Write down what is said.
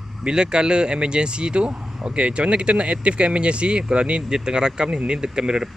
Bila color emergency tu, okey, macam mana kita nak aktifkan emergency? Kalau ni dia tengah rakam ni, ni kamera depan.